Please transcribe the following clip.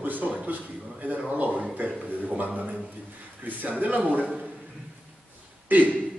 Questo momento scrivono ed erano loro gli interpreti dei comandamenti cristiani dell'amore e